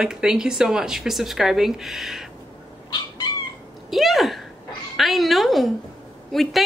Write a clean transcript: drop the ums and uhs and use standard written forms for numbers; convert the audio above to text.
Like, thank you so much for subscribing. Yeah, I know. We thank.